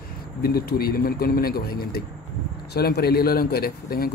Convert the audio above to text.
Bind tur yi li man kon ni ma leen ko waxee, ngeen tëj. Soo leen paree, lii loo leen koy def da ngeen.